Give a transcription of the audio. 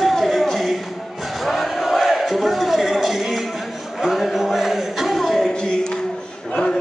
You can't keep. Come on, you can't keep running away. You can't keep running.